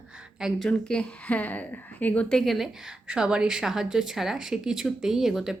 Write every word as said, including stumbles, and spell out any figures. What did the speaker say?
একজনকে হ্যাঁ এগোতে গেলে সবারই সাহায্য ছাড়া সে কিছুতেই এগোতে।